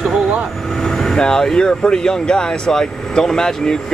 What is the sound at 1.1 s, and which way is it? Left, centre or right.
Speech, centre.